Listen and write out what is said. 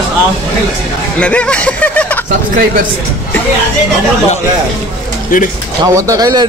என்னது? சப்ஸ்கிரைபர்ஸ். எடு. நான் ஒத்த கையில.